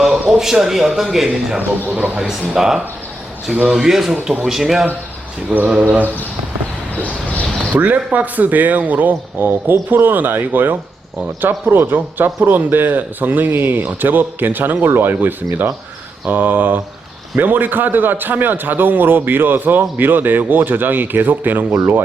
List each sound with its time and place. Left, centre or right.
0.0 s speech: centre
1.9 s speech: right
2.6 s speech: centre
5.5 s speech: right
7.0 s a sound: left
7.6 s speech: right